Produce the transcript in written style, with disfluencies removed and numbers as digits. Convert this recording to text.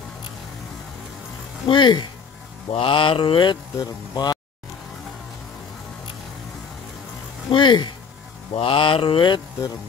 Wih, baru terbaik. Wih, baru terbaik.